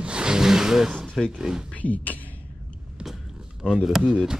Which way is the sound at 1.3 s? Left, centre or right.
Centre.